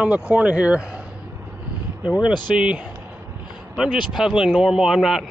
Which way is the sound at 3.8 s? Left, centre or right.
Centre.